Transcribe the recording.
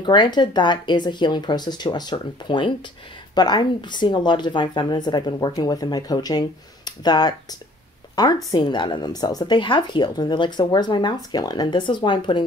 Granted, that is a healing process to a certain point, but I'm seeing a lot of divine feminines that I've been working with in my coaching that aren't seeing that in themselves, that they have healed, and they're like, so where's my masculine? And this is why I'm putting